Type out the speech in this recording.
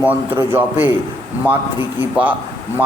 মন্ত্র জপে মাতৃকৃপা।